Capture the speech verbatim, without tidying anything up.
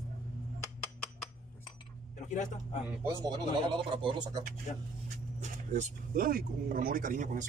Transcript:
Pero gira esta. Ah, Mm, Puedes moverlo de lado a lado para poderlo sacar. Ya. Es, ay, con amor y cariño con eso.